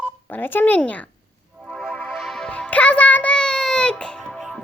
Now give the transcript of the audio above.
Bana dünya. Kazandık.